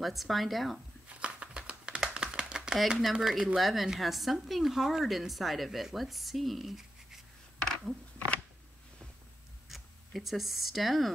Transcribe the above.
Let's find out. Egg number 11 has something hard inside of it. Let's see. Oh. It's a stone.